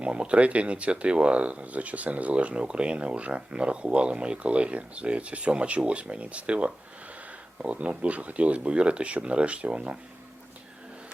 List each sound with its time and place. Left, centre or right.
0.0 s speech: right